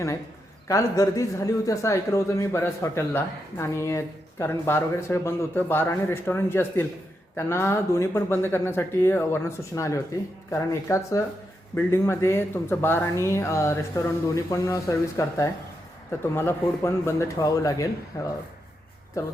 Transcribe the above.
नाहीत. काल गर्दी झाली होती असं ऐकलं होतं मी बऱ्याच हॉटेलला आणि कारण बार वगैरे सगळं बंद होतं. बार आणि रेस्टॉरंट जे असतील त्यांना दोन्ही पण बंद करण्यासाठी वर्ण सूचना आली होती, कारण एकाच बिल्डिंगमध्ये तुमचं बार आणि रेस्टॉरंट दोन्ही पण सर्व्हिस करताय, तर तुम्हाला फूड पण बंद ठेवावं लागेल. तर.